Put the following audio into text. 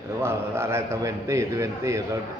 หรือว่าอะไร 20 20